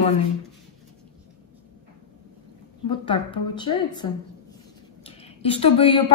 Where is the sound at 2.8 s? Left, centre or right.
Centre.